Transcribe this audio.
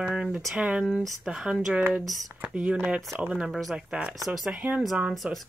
Learn the tens, the hundreds, the units, all the numbers like that. So it's a hands-on, so it's